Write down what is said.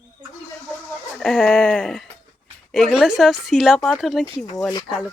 হ্যাঁ, এগুলো সব শিলা পাথর না কি বলে, কালো।